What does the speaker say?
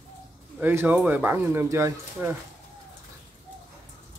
Lấy số về bán cho anh em chơi.